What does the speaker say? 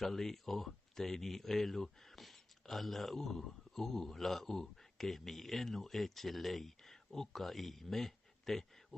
Tali o teni elu ala u u la u ke mi enu e telei uka i me te.